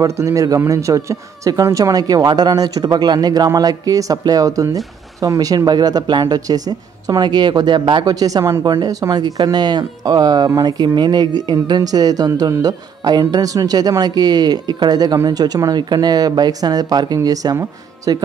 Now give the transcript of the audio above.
పడుతుంది, మీరు గమనించవచ్చు. సో ఇక్కడ నుంచి మనకి వాటర్ అనేది చుట్టుపక్కల అన్ని గ్రామాలకి సప్లై అవుతుంది. So machine Bhagiratha plant వచ్చేసి. సో మనకి కొద్దిగా బ్యాక్ వచ్చేసామనుకోండి, సో మనకి ఇక్కడనే మనకి మెయిన్ ఎంట్రన్స్ ఏదైతే ఉంటుందో ఆ ఎంట్రన్స్ నుంచి అయితే మనకి ఇక్కడైతే గమనించవచ్చు. మనం ఇక్కడనే బైక్స్ అనేది పార్కింగ్ చేసాము. సో ఇక్కడ.